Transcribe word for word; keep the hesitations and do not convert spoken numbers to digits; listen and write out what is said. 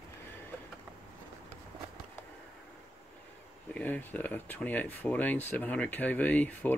There we go, so twenty-eight fourteen, seven hundred K V, fourteen.